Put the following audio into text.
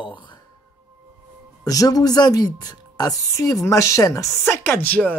Je vous invite à suivre ma chaîne Sacagger.